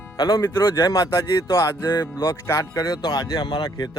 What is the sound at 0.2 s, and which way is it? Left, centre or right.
Speech, left.